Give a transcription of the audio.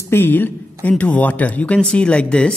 Peel into water. You can see like this.